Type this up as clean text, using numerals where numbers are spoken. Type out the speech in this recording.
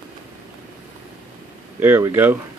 There we go.